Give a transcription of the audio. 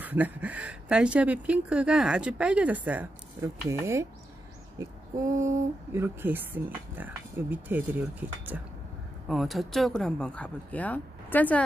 달샤벳 핑크가 아주 빨개졌어요. 이렇게 있고 이렇게 있습니다. 요 밑에 애들이 이렇게 있죠. 저쪽으로 한번 가볼게요. 짜잔!